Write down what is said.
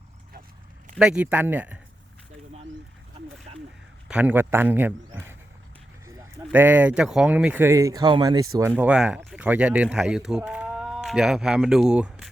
ได้กี่ตันเนี่ย ได้ประมาณ1,000 กว่าตันน่ะ 1,000 กว่าตันครับ แต่เจ้าของไม่เคยเข้ามาในสวน เพราะว่าเขาจะเดินถ่าย YouTube เดี๋ยวพามาดู